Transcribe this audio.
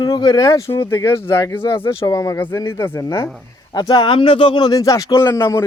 শুরু করে শুরু থেকে যা কিছু আছে সব আমার কাছে নিতেছেন না? আচ্ছা, আপনি তো কোনোদিন চাষ করলেন না মরিচ।